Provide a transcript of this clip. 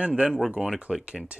And then we're going to click continue.